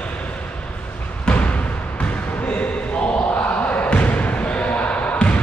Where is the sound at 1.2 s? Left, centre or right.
Left.